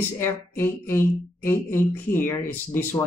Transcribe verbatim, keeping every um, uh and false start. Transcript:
This F A eight A eight here is this one.